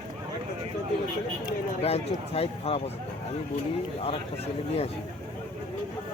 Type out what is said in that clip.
ব্রাঞ্চের সাইড খারাপ আছে তো আমি বলি আর একটা ছেলে নিয়ে আসি।